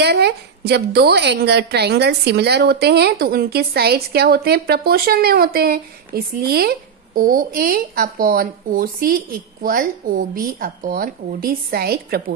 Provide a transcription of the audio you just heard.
है, जब दो angle triangle similar होते हैं तो उनके साइड्स क्या होते हैं, प्रपोर्शन में होते हैं, इसलिए OA upon OC equal OB upon OD side proportion।